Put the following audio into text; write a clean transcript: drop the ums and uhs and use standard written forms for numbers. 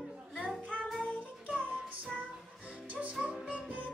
Look how late it gets, so to sleep.